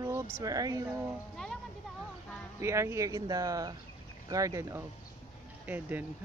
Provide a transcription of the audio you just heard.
Rubes, where are you? We are here in the Garden of Eden.